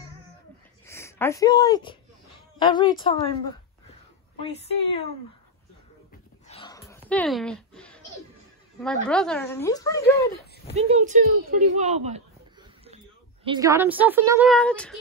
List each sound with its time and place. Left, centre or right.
0.8 s speech: centre
4.4 s speech: centre
6.4 s a sound: centre
8.8 s speech: centre
10.3 s a sound: left
10.7 s speech: centre